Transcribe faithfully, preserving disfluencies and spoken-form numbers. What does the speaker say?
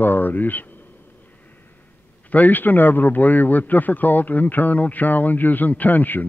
Authorities, faced inevitably with difficult internal challenges and tension.